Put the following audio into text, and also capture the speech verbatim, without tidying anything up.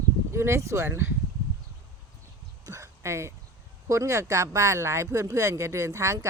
อยู่ในสวน ไอ้ คนก็กลับบ้านหลายเพื่อนๆก็เดินทางกลับ